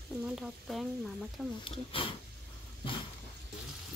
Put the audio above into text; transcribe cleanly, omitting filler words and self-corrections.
Muab do peeb mas muab coj mus kib.